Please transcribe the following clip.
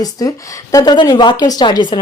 దాని తర్వాత నేను వాక్యం స్టార్ట్ చేశాను.